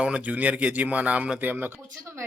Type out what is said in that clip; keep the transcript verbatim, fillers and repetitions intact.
Junior કેજીમાં નામ નથી એમને. પૂછ્યું.